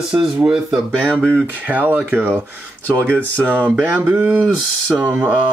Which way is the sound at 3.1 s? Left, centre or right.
Centre.